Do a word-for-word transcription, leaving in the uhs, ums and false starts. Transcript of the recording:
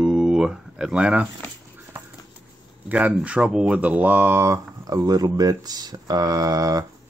Atlanta. Got in trouble with the law a little bit. Uh,